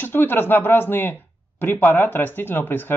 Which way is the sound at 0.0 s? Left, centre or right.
Left.